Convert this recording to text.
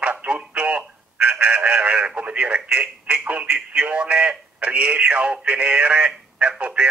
Soprattutto come dire, che condizione riesce a ottenere per poter